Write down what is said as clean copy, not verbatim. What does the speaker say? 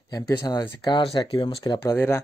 Ya empiezan a desecarse. Aquí vemos que la pradera